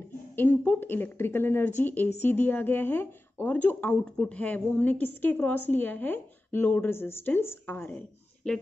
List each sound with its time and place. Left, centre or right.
0.4 s a woman's voice: left
3.6 s a woman's voice: left
8.5 s speech: centre